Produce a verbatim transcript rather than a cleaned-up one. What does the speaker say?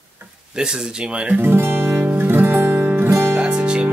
This is a G minor. That's a G minor.